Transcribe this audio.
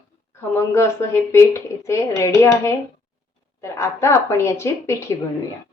खमंग असं हे पीठ इथे रेडी आहे. तर आता आपण याची पिठी बनवूया.